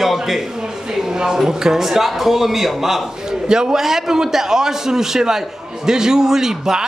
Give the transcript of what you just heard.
Y'all gay. Okay. Stop calling me a model. Yo, what happened with that Arsenal shit? Like, did you really buy